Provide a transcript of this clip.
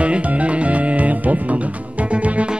Qofna.